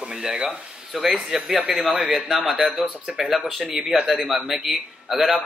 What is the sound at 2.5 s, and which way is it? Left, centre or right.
Speech, centre.